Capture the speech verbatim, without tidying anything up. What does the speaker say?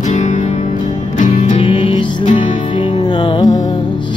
He's leaving us.